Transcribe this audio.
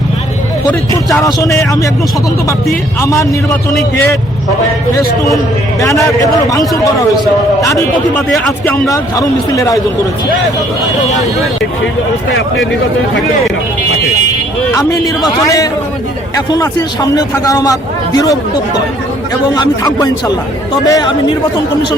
ফরিদপুর ৪ আসনে আমি একজন স্বতন্ত্র প্রার্থী। আমার নির্বাচনী gate, festoon, banner এগুলো ভাঙচুর করা হয়েছে। তারই প্রতিবাদে আজকে আমরা ঝাড়ু মিছিলের আয়োজন করেছি। সেই অবস্থায় আপনি নির্বাচনে থাকবেন কিনা মাঠে? আমি নির্বাচনে এখন আছি, সামনে থাকার আমার দৃঢ় প্রত্যয় এবং আমি থাকবো ইনশাল্লাহ। তবে আমি নির্বাচন কমিশন।